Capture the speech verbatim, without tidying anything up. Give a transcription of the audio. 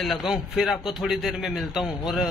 लगा हूँ, फिर आपको थोड़ी देर में मिलता हूँ। और।